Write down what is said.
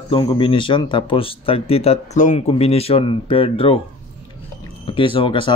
Tatlong combination, tapos tagti tatlong combination per draw. Okay, so magkasama.